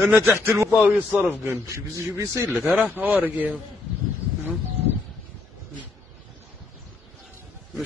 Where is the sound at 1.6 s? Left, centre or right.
Right.